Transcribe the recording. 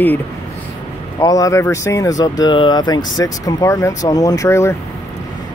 All I've ever seen is up to, I think, 6 compartments on one trailer.